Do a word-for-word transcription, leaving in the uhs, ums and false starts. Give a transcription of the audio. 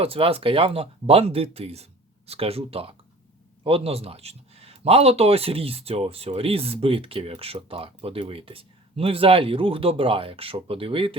От зв'язка явно бандитизм, скажу так. Однозначно. Мало того, ось ріст цього всього, ріст збитків, якщо так подивитись. Ну і взагалі рух добра, якщо подивитись.